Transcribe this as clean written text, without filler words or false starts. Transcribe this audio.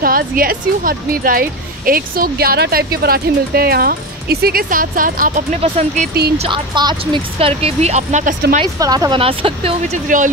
Yes, you heard me right, 111 type के पराठे मिलते हैं यहाँ। इसी के साथ साथ आप अपने पसंद के 3, 4, 5 मिक्स करके भी अपना कस्टमाइज पराठा बना सकते हो, which is really